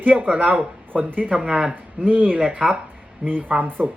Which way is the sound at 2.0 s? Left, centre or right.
Right.